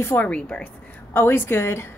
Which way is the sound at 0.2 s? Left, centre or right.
Centre.